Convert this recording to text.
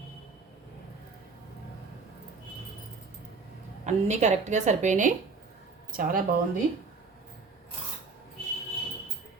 అన్నీ కరెక్ట్గా సరిపోయినాయి, చాలా బాగుంది.